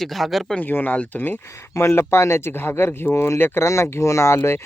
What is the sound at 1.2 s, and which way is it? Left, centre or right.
Speech, left.